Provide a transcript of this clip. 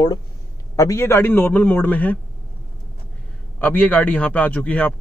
अभी ये गाड़ी नॉर्मल मोड में है, अब ये गाड़ी यहाँ पे आ चुकी है।